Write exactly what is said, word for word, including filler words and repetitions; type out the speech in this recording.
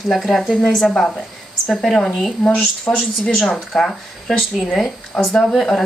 Dla kreatywnej zabawy. Z peperoni możesz tworzyć zwierzątka, rośliny, ozdoby oraz